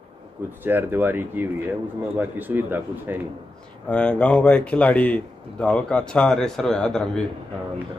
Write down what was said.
कुछ चार दीवारी की हुई है उसमें, बाकी सुविधा कुछ है नहीं। गांव का एक खिलाड़ी धावक अच्छा रेसर होया धर्मवीर। हाँ।